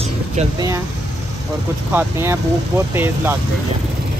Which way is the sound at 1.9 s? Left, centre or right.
Centre.